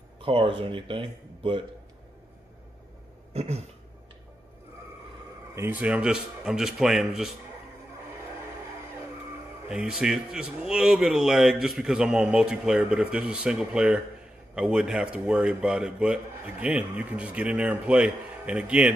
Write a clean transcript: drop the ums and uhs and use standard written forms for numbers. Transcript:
Cars or anything, but and you see I'm just playing, and you see it's just a little bit of lag just because I'm on multiplayer, but if this was single player, I wouldn't have to worry about it. But again, you can just get in there and play. And again,